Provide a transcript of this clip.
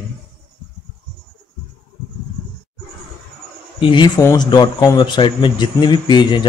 easyfonts.com website में जितने भी पेज हैं,